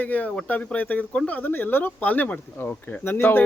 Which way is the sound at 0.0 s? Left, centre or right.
Left.